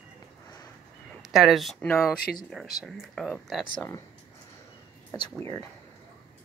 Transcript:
That is, no, she's nursing. Oh, that's weird.